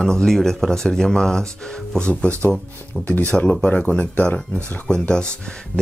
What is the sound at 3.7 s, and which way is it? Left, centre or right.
Speech, left.